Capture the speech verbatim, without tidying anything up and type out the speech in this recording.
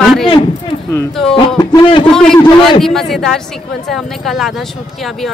आ रही हूँ। तो वो एक बहुत ही मज़ेदार सीक्वेंस है। हमने कल आधा शूट किया अभी।